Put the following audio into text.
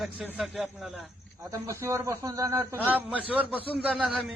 आरक्षणासाठी आपणाला. आता म्हशीवर बसून जाणार तुम्ही? हा, म्हशीवर बसून जाणार आम्ही.